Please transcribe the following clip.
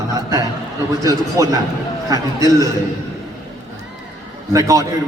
ฮะแต่เรามาเจอทุกคนอ่ะหายตื่นเต้นเลย แต่ก่อนอื่น